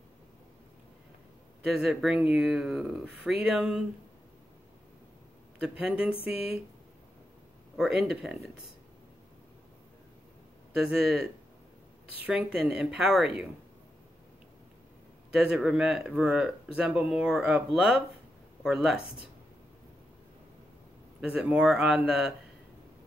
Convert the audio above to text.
Does it bring you freedom, dependency, or independence? Does it strengthen, empower you? Does it resemble more of love or lust? Is it more on the